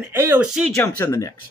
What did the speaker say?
AOC jumps in the mix.